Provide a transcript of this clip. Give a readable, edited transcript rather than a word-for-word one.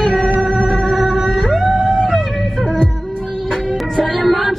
Tell your mom.